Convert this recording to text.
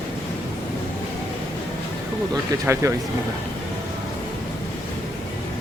크고 넓게 잘 되어 있습니다.